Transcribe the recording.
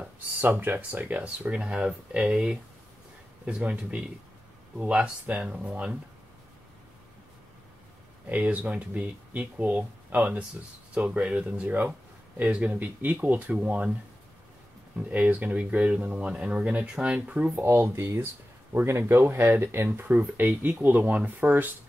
subjects, I guess. We're going to have A is going to be less than 1. A is going to be equal, oh, and this is still greater than 0. A is going to be equal to 1, and A is going to be greater than 1. And we're going to try and prove all these. We're going to go ahead and prove A equal to 1 first.